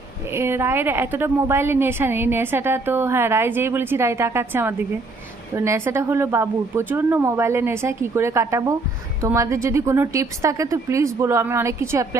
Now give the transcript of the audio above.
রায়ের এতটা মোবাইলে নেশা নেই, নেশাটা তো হ্যাঁ রায় যেই বলেছি রায় তাকাচ্ছে আমার দিকে। তো নেশাটা হলো বাবুর প্রচণ্ড মোবাইলের নেশা, কী করে কাটাবো? তোমাদের যদি কোনো টিপস থাকে তো প্লিজ বলো, আমি অনেক কিছু অ্যাপ্লাই।